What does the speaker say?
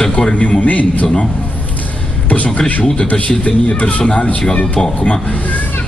Ancora il mio momento, no? Poi sono cresciuto e per scelte mie personali ci vado poco, ma.